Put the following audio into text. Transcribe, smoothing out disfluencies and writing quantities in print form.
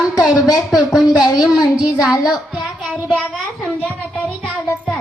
Carry bag फेकून द्यावी म्हणजे झालं. त्या कॅरीबॅगा समजा गटारीत अडकतात.